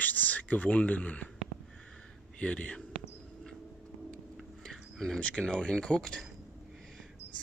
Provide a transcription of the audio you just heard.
Gewundenen. Hier die. Wenn man nämlich genau hinguckt,